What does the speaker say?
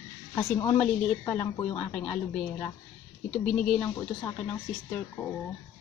Kasi noon maliliit pa lang po yung aking aloe vera. Ito binigay lang po ito sa akin ng sister ko. Oh.